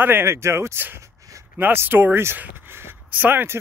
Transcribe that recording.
Not anecdotes, not stories, scientific.